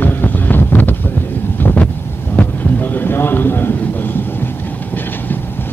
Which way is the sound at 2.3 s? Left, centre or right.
Left.